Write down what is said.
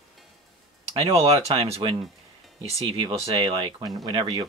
I know a lot of times when you see people say, like, whenever you